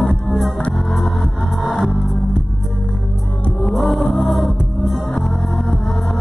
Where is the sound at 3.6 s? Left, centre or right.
Centre.